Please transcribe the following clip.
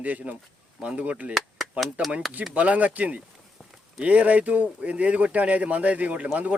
చేసినాం, మందు కొట్టలే, పంట మంచి బలంగా వచ్చింది. ఏ రైతు ఏది కొట్టినా అనేది మందు అయితే కొట్టలే, మందు.